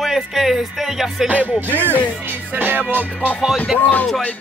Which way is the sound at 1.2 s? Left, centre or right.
Right.